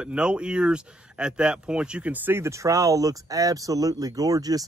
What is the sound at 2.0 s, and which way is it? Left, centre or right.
Speech, right.